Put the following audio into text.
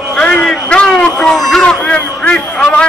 Say no to European Greek Alliance.